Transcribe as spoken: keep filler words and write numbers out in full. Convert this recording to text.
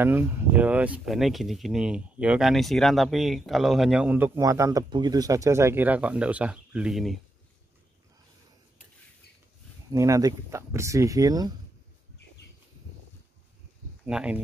Ya sebenarnya gini-gini. Ya kanisiran, tapi kalau hanya untuk muatan tebu gitu saja saya kira kok ndak usah beli ini. Ini nanti kita bersihin. Nah ini.